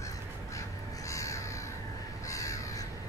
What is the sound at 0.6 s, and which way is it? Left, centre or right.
Crow, left.